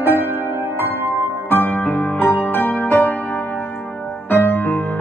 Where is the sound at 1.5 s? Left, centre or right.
Left.